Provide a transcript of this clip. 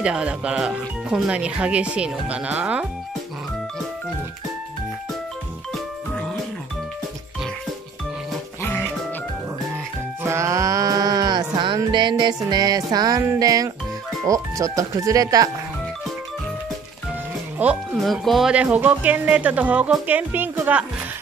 ダーだからこんなに激しいのかな。さあ、3連ですね。3連。お、ちょっと崩れた。お、向こうで保護犬レッドと保護犬ピンクが。